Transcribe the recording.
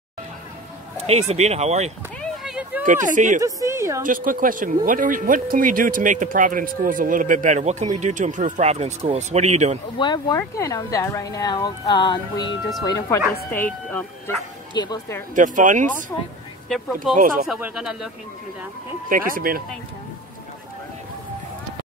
Hey, Sabina, how are you? Hey, how you doing? Good to see you. Good to see you. Just quick question. What can we do to make the Providence schools a little bit better? What can we do to improve Providence schools? What are you doing? We're working on that right now. We just waiting for the state just give us their funds? Their proposal, so we're going to look into that. Okay? Thank you, Sabina. Thank you.